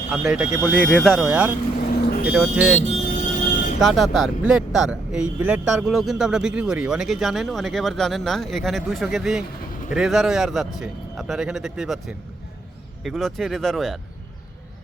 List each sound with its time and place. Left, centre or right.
0.1 s speech: centre
1.9 s vehicle: left
2.2 s speech: centre
2.8 s music: left
3.8 s speech: centre